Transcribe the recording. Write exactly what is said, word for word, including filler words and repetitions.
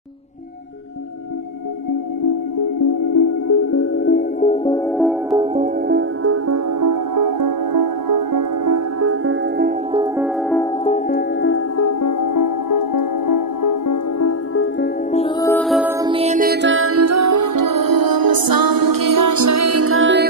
Ruhum yeniden doğdu ama sanki her şey kayboldu.